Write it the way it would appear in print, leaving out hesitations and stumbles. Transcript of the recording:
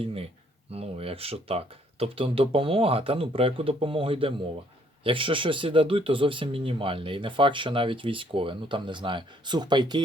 Ну, якщо так. Тобто допомога, та ну про яку допомогу йде мова? Якщо щось і дадуть, то зовсім мінімальне. І не факт, що навіть військове. Ну там не знаю, сухпайки.